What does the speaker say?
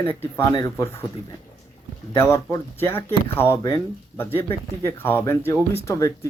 একটি পানের উপর ফু দিবেন। দেওয়ার পর যাকে খাওয়াবেন বা যে ব্যক্তিকে খাওয়াবেন, যে অভিষ্ট ব্যক্তি।